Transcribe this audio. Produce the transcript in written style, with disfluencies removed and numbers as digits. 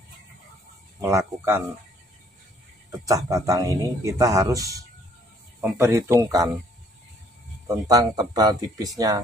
Melakukan pecah batang ini kita harus memperhitungkan tentang tebal tipisnya.